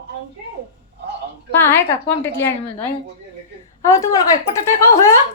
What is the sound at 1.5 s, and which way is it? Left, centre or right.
A woman's voice, centre.